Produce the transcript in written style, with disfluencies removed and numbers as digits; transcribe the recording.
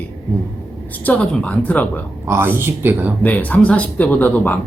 숫자가 좀 많더라고요. 아, 20대가요? 네, 3, 40대보다도 많고.